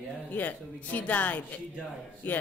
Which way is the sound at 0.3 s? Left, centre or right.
Left.